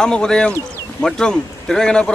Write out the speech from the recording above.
கிராம உதயம் மற்றும் திருவேங்கடபுரம்.